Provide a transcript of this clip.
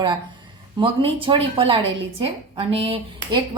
મગની છડી પલાળેલી છે અને એક.